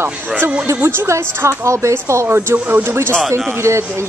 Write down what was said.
Right. So would you guys talk all baseball, or do we just think that you did and